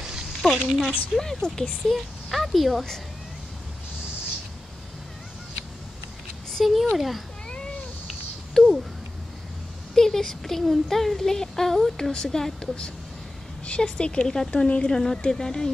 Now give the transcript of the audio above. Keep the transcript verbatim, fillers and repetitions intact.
Por más mago que sea, adiós. Señora, tú debes preguntarle a otros gatos. Ya sé que el gato negro no te dará.